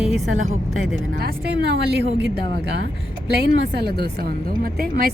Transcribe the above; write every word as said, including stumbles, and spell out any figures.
ಈ ಸಲ ಹೋಗ್ತಾ ಇದ್ದೇವೆ ನಾವು. ಲಾಸ್ಟ್ ಟೈಮ್ ನಾವು ಅಲ್ಲಿ ಹೋಗಿದ್ದಾವಾಗ ಪ್ಲೈನ್ ಮಸಾಲ ದೋಸೆ ಒಂದು ಮತ್ತು.